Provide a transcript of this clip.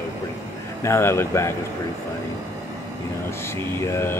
Now that I look back, it's pretty funny. You know, she.